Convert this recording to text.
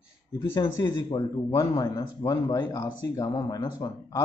Efficiency is equal to 1 minus 1 by RC gamma minus 1।